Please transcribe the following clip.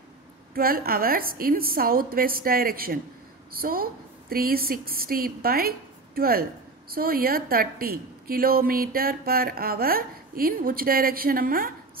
12 hours in southwest direction. So 360 by 12. So here 30 kilometer per hour in which direction, amma?